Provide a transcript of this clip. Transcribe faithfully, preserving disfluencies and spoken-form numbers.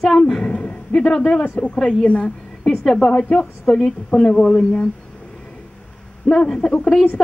Сям відродилась Україна після багатьох століть поневолення. Українська.